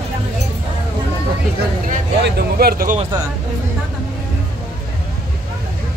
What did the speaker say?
Ay, don Humberto, ¿cómo está?